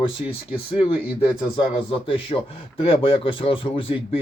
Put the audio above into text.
Російські сили. Йдеться зараз за те, що треба якось розгрузити.